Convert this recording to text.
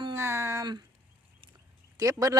งามๆ เก็บเบิดเลย